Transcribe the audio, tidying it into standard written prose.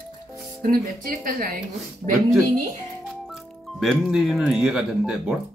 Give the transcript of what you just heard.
근데 맵찔이까지는 아니고 맵리니? 맵리니는 이해가 되는데 뭘?